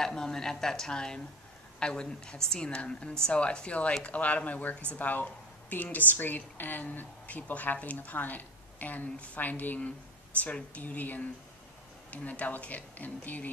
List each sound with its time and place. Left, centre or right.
0.0 s a woman's voice: centre; by 13.5 s left